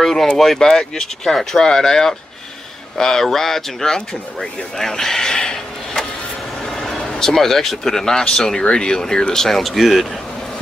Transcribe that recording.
Road on the way back just to kind of try it out. Rides and drives. I'm turning the radio down. Somebody's actually put a nice Sony radio in here that sounds good.